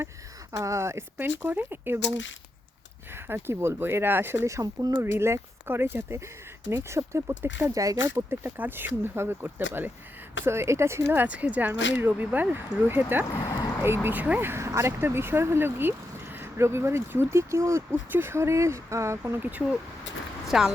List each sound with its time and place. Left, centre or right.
0.5 s speech: right
3.1 s speech: right
4.8 s speech: right
5.1 s speech: right
13.4 s speech: left
13.8 s speech: right
20.5 s a woman's voice: centre